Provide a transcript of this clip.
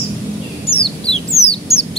(no speech)